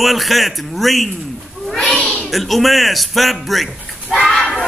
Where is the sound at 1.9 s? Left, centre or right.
Left.